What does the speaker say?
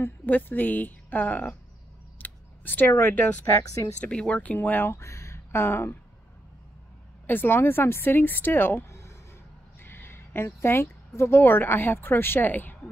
With the steroid Dosepak seems to be working well. As long as I'm sitting still, and thank the Lord I have crochet.